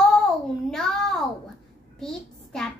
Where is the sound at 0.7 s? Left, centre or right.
Centre.